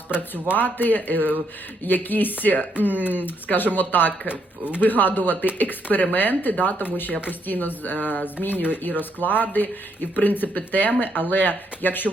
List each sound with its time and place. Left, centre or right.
0.5 s speech: left